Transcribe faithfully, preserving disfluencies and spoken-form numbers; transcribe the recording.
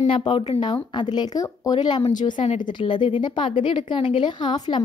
Henna powder ഉണ്ടാവും. അതിലേക്ക് ഒരു ലെമൺ ജ്യൂസാണ് എടുത്തിട്ടുള്ളത്. ഇതിന്റെ പകുതി എടുക്കുകയാണെങ്കിൽ ഹാഫ് ലെമൺ.